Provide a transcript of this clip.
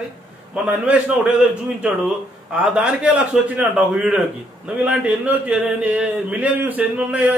మొన్న అన్వేషణ ఒకటి ఏదో చూపించాడు, ఆ దానికే 1,00,000 వచ్చినాయంట ఒక వీడియోకి. నువ్వు ఇలాంటి ఎన్నో మిలియన్ వ్యూస్ ఎన్ని ఉన్నాయో.